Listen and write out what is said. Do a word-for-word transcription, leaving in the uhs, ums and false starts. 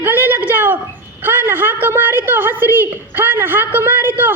गले लग जाओ. खान हाक मारितो हसरी, खान हाक मारितो.